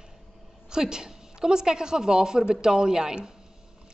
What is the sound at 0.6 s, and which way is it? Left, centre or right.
A woman's voice, right.